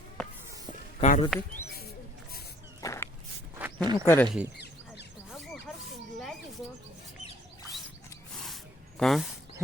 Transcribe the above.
કાં ઋતિક, શું કરે છે? કાં?